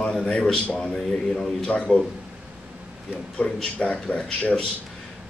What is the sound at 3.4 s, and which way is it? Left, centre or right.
A man's voice, left.